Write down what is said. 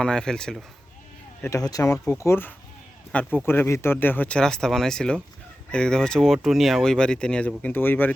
বানায় ফেলছিল। এটা হচ্ছে আমার পুকুর, আর পুকুরের ভিতর দিয়ে হচ্ছে রাস্তা বানাইছিল। এদিক দিয়ে হচ্ছে অটো নিয়ে ওই বাড়িতে নিয়ে যাবো, কিন্তু ওই বাড়িতে।